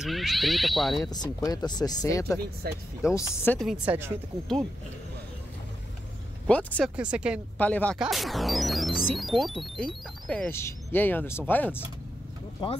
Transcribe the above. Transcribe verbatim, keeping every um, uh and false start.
vinte, trinta, quarenta, cinquenta, sessenta. cento e vinte e sete fitas. Então, cento e vinte e sete fitas com tudo. Quanto que você, que você quer pra levar a caixa? Cinco conto. Eita peste. E aí, Anderson? Vai, Anderson? Quase.